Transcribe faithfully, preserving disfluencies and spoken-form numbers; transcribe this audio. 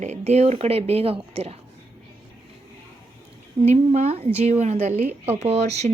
ದೇವ್ರ ಕಡೆ ಬೇಗ ಹೋಗ್ತೀರಾ. ನಿಮ್ಮ ಜೀವನದಲ್ಲಿ ಅಪಾರ್ಚುನಿ.